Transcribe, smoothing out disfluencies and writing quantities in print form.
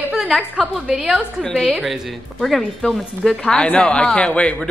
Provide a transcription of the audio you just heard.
For the next couple of videos, because babe, crazy. We're going to be filming some good content. I know, I can't wait. We're